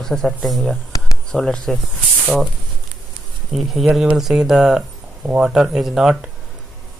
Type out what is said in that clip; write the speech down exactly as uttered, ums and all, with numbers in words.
Acting here. So let's see. So here you will see the water is not.